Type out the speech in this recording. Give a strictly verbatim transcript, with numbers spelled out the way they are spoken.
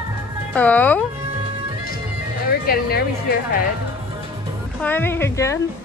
Hello? We're getting there. We see her head. Climbing again.